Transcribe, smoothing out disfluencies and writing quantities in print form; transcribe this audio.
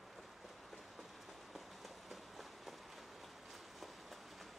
(no speech)